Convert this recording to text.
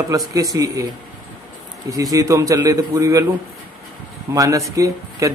Plus के सी ए, इसी से ही तो हम चल रहे थे पूरी वैल्यू, माइनस के क्या।